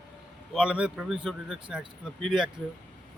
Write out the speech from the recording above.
వాళ్ళ మీద prevention detection act కింద పీడీ యాక్ట్.